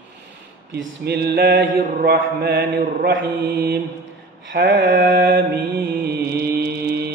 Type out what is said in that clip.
Bismillahirrahmanirrahim. Hamim.